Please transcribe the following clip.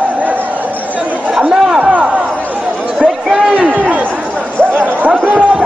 Anna.